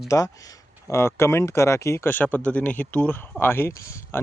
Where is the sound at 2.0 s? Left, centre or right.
Left.